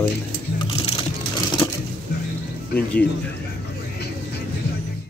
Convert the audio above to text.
Yung gym.